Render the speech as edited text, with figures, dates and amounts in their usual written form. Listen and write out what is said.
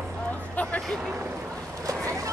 Oh, sorry.